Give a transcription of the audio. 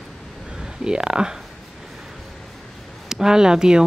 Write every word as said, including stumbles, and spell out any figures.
Yeah. I love you.